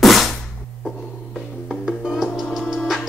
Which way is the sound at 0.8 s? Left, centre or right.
Centre.